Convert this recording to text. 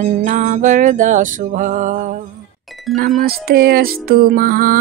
वरदा शुभा। नमस्ते अस्तु।